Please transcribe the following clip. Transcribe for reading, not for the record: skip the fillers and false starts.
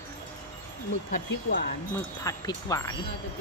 หมึกผัดพริกหวาน หมึกผัดพริกหวาน น่าจะ